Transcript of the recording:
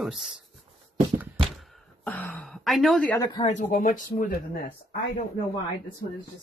I know the other cards will go much smoother than this. I don't know why this one is just